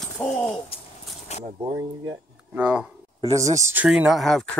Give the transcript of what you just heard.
Oh! Am I boring you yet? No. But does this tree not have